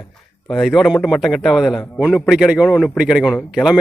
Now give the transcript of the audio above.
இப்போ இதோட மட்டும் மட்டம் கட்டாவதில்லை. ஒன்று இப்படி கிடைக்கணும், ஒன்று இப்படி கிடைக்கணும். கிழமை.